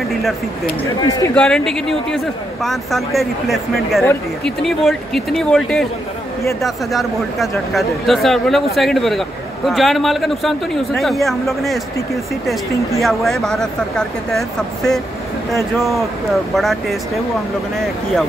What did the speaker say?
Dealership देंगे। इसकी guarantee कितनी होती है सर? 5 साल का रिप्लेसमेंट गारंटी है। कितनी वोल्टेज? ये 10,000 वोल्ट का झटका देता है। 10,000 मतलब उस सेकंड भर का। तो जान माल का नुकसान तो नहीं हो सकता? नहीं, ये हम लोग ने STQC testing किया हुआ है भारत सरकार के तहत, सबसे जो बड़ा टेस्ट है वो हम लोग ने किया हुआ।